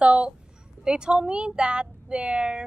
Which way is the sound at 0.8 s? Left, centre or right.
Centre.